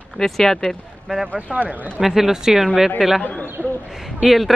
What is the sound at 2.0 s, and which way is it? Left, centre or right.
Speech, centre.